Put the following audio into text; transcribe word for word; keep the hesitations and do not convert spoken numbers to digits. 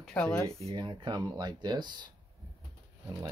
Trellis. So you, you're gonna come like this and like.